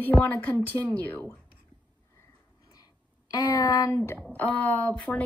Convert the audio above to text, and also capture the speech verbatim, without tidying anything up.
If you want to continue. And uh, for an